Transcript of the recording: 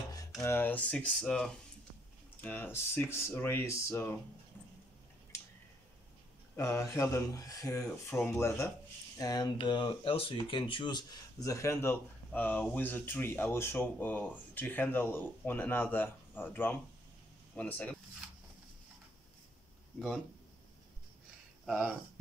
Six rays held from leather, and also you can choose the handle with a tree. I will show tree handle on another drum. One second. Go on.